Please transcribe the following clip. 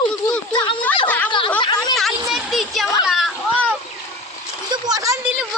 দিচ্ছি আমরা। ও তুই তো পছন্দ দিলি।